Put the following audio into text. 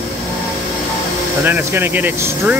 And then it's going to get extruded.